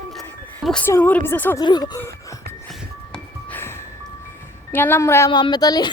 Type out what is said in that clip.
Boks canavarı bize saldırıyor. Gel lan buraya Muhammed Ali.